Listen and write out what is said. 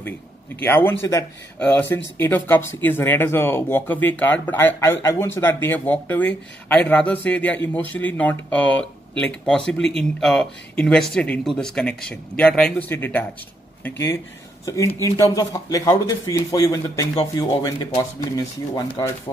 Away. Okay, I won't say that since Eight of Cups is read as a walk away card, but I won't say that they have walked away. I'd rather say they are emotionally not like possibly invested into this connection. They are trying to stay detached. Okay, so in terms of like how do they feel for you when they think of you or when they possibly miss you? One card for.